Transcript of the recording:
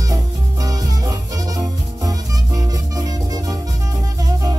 (no speech)